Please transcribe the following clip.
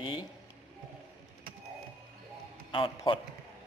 Output.